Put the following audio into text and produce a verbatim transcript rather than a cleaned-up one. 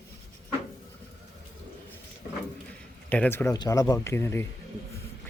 Terrace కూడా చాలా బాగా గ్రీనరీ.